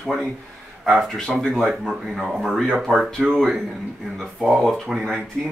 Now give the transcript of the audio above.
20, after something like, you know, a Maria Part 2 in the fall of 2019.